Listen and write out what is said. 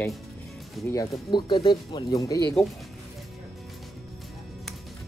Thì bây giờ cái bước kế tiếp mình dùng cái dây rút.